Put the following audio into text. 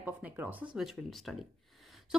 Of necrosis which we'll study. So